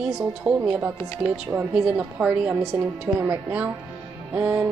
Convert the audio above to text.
Diesel told me about this glitch. He's in the party. I'm listening to him right now. And